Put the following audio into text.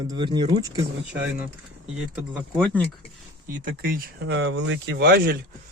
Дверні ручки, звичайно, є підлокотник і такий великий важіль.